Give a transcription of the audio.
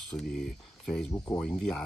Di Facebook o inviare.